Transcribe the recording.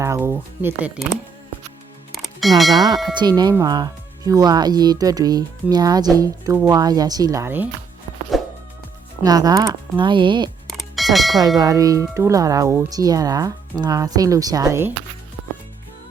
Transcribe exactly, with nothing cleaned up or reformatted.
တာကိုနှစ်သက်တယ်ငါကအချိန်တိုင်းမှာ viewer အရေအတွက်တွေအများကြီးတိုးပွားရရှိလာတယ်ငါကငါရဲ့ subscriber တွေတိုးလာတာကိုကြည့်ရတာငါစိတ်လှုပ်ရှားတယ်။